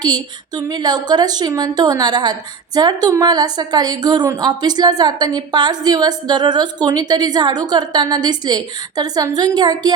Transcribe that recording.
की तुम्ही लवकरच श्रीमंत होणार आहात. जर तुम्हाला सकाळी घरून ऑफिसला जाताना 5 दिवस दररोज कोणीतरी झाडू करताना दिसले तर समजून घ्या की.